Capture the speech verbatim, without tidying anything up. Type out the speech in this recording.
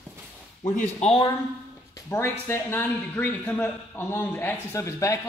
When his arm breaks that ninety degree and come up along the axis of his back.